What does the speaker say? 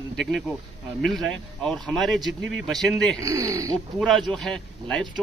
देखने को मिल रहा है। और हमारे जितनी भी बाशिंदे हैं वो पूरा जो है लाइव।